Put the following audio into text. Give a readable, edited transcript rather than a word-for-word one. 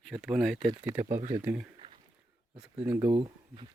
शेत पण आहे त्या तिथे पाहू शकता तुम्ही. असं पद्धतीने गहू.